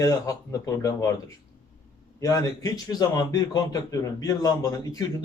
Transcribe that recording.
Hattında problem vardır. Yani hiçbir zaman bir kontaktörün, bir lambanın iki ucunda